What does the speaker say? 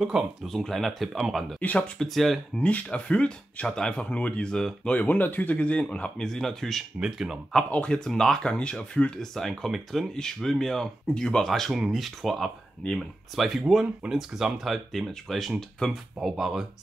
bekommt. Nur so ein kleiner Tipp am Rande. Ich habe speziell nicht erfüllt. Ich hatte einfach nur diese neue Wundertüte gesehen und habe mir sie natürlich mitgenommen. Habe auch jetzt im Nachgang nicht erfüllt, ist da ein Comic drin. Ich will mir die Überraschung nicht vorab nehmen. Zwei Figuren und insgesamt halt dementsprechend 5 baubare